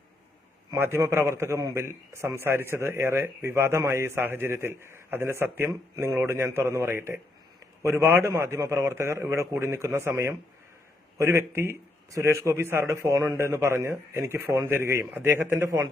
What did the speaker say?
മാധ്യമപ്രവർത്തകർ മുമ്പിൽ സംസാരിച്ചത് ഏറെ വിവാദമായ ഈ സാഹചര്യത്തിൽ അതിന്റെ സത്യം നിങ്ങളോട് ഞാൻ തുറന്നു പറയട്ടെ. ഒരുപാട് മാധ്യമപ്രവർത്തകർ ഇവിടെ കൂടി നിൽക്കുന്ന സമയം ഒരു വ്യക്തി സുരേഷ് ഗോപി സാറുടെ ഫോണുണ്ട് എന്ന് പറഞ്ഞ് എനിക്ക് ഫോൺ തരികയും അദ്ദേഹത്തിന്റെ ഫോൺ.